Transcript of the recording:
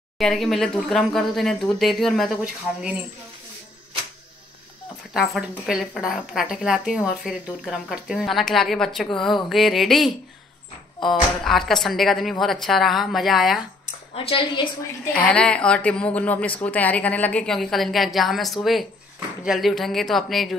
कह रहे कि मेरे लिए दूध गर्म कर दो, तो इन्हें दूध दे दी और मैं तो कुछ खाऊंगी नहीं। फटाफट इनको पहले पराठे खिलाती हूँ और फिर दूध गर्म करती हूँ। खाना खिला के बच्चों को हो गए रेडी। और आज का संडे का दिन भी बहुत अच्छा रहा, मज़ा आया। और चल रही है स्कूल की तैयारी है ना। और टिम्मू गुन्नू अपनी स्कूल तैयारी करने लगे क्योंकि कल इनका एग्जाम है सुबह, जल्दी उठेंगे तो अपने।